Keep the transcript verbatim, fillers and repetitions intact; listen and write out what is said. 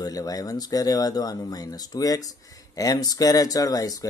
એટલે Y one square રહેવા દો આનું minus two x m square અચળ વાય સ્ક્વેર.